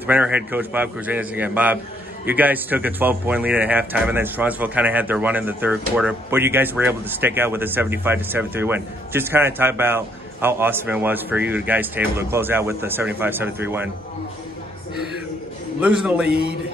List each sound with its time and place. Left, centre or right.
0.0 s a man's voice: centre